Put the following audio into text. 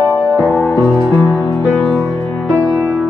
(no speech)